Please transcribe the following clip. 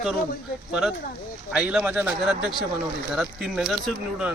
करून परत आईला माझ्या नगराध्यक्ष बनवले. घरात 3 नगरसेवक निवडून.